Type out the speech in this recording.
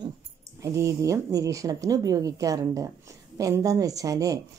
രീതിയും നിരീക്ഷണത്തിന് ഉപയോഗിക്കാറുണ്ട്. അപ്പം എന്താണെന്ന് വെച്ചാൽ,